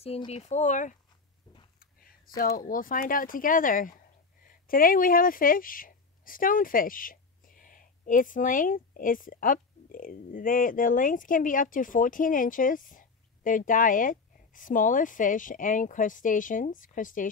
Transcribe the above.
Seen before, so we'll find out together. Today we have a fish, stonefish. Its length is up, the length can be up to 14 inches. Their diet, smaller fish and crustaceans.